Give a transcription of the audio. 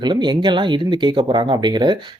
எங்கெல்லாம் இருந்து கேட்க போகிறாங்க அப்படிங்கிறது.